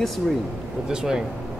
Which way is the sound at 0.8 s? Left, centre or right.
Centre.